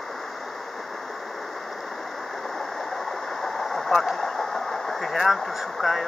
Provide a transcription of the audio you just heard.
Chłopaki hydrantów szukają.